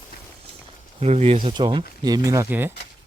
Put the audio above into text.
위해서 좀 예민하게.